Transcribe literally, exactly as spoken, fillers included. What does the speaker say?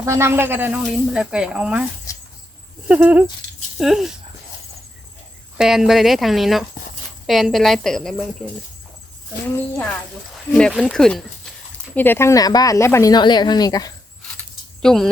ไปนำเลยก็ได้น้องลิ้นไปแล้วแกะออกมา แปลนไปเลยได้ทางนี้เนาะแปลนเป็นลายเติบเลยเบิ่งพี่ ก็ยังมีหาอยู่ แบบมันขึ้น มีแต่ทางหน้าบ้านและบัดนี้เนาะแล้วทางนี้กะ จุ่ม